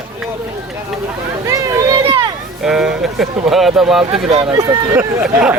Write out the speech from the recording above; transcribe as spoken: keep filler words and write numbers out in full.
Ee, bu adam aldı bile anasını satayım.